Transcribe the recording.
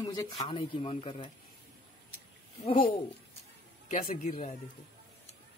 मुझे खाने की मन कर रहा है। वो कैसे गिर रहा है देखो।